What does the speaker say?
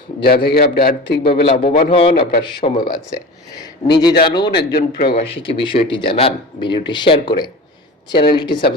যা থেকে আপনি আর্থিকভাবে লাভবান হন, আপনার সময় বাঁচে। নিজে জানুন, একজন প্রবাসীকে বিষয়টি জানান, ভিডিওটি শেয়ার করে চ্যানেলটি।